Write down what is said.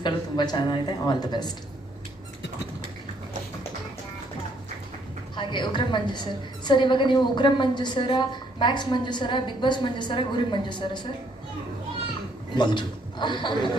ತುಂಬ ಚೆನ್ನಾಗಿದೆ. All the best. ಹಾಗೆ ಉಗ್ರಂ ಮಂಜು ಸರ್. ಸರ್, ಇವಾಗ ನೀವು ಉಗ್ರಂ ಮಂಜು ಸರ, ಮ್ಯಾಕ್ಸ್ ಮಂಜು ಸರ, ಬಿಗ್ ಬಾಸ್ ಮಂಜು ಸರ, ಗುರಿ ಮಂಜು ಸರ ಸರ್? ಮಂಜು.